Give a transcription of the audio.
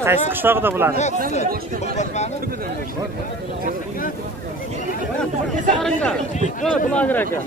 Qaysi qishloqda bo'ladi? Bloger aka.